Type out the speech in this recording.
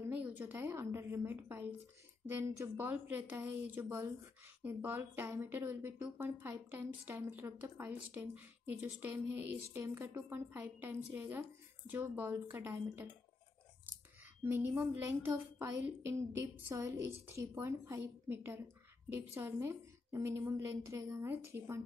में यूज होता है under reamed piles. Then जो बल्ब रहता है, ये जो bulb diameter will be 2.5 times diameter of the pile stem. ये जो स्टेम है, इस स्टेम का 2.5 टाइम्स रहेगा जो बल्ब का diameter. Minimum length of pile in deep soil is 3.5 meter. Deep soil में मिनिमम लेंथ रहेगा हमारा 3.